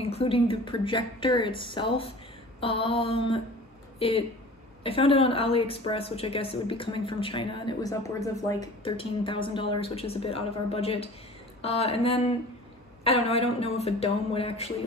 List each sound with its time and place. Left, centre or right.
0.0 s a woman's voice: centre